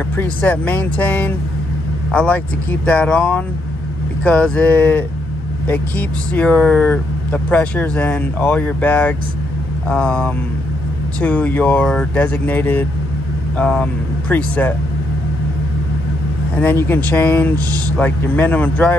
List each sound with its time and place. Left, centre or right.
0.2 s speech: centre
16.5 s speech: centre